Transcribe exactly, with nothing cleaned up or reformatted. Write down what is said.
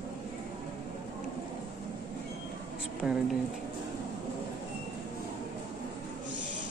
Expiry date.